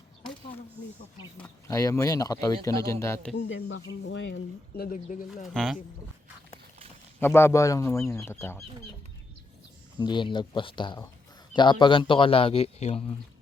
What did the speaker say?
Ay, parang hindi ko kaya. Ayaw mo yan, nakatawid ka na dyan dati. Hindi, baka mo ngayon. Nadagdagan na Ha? Mababa lang naman yun, natatakot. Hindi yan lagpas tao. Tsaka pag ganito ka lagi, yung.